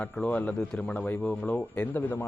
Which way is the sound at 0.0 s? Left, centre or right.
Left.